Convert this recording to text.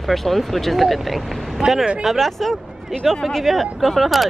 First ones, which is a good thing. Gunnar, abrazo? Your girlfriend, give your girlfriend a hug.